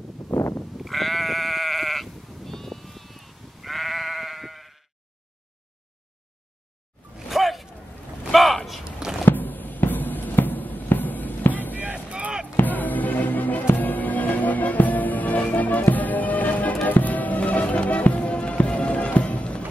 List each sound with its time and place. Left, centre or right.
0.7 s sheep: centre
7.2 s bow-wow: centre
8.3 s a sound: centre
9.3 s music: left
11.8 s a sound: right
12.5 s music: left